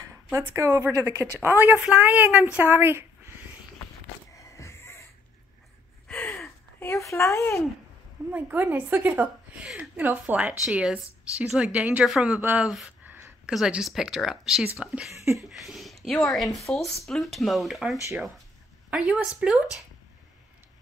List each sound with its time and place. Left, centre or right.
0.0 s a sound: right
0.5 s a woman's voice: right
4.4 s a sound: left
6.0 s gasp: centre
6.8 s speech: left
8.3 s a woman's voice: right
12.4 s a woman's voice: right
12.6 s speech: centre
15.2 s a sound: centre
16.2 s a woman's voice: centre